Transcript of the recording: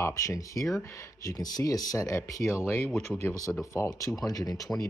Option here, as you can see, is set at PLA, which will give us a default 220